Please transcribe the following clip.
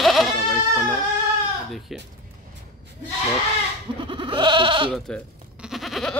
का वाइट पना देखिए, बहुत बहुत खूबसूरत है।